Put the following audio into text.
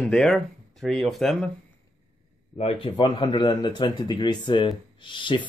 There, three of them, like 120 degrees shift.